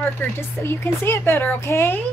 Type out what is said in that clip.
Marker just so you can see it better, okay?